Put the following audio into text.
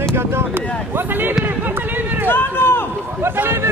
Porta libere, porta libere! Porta libere!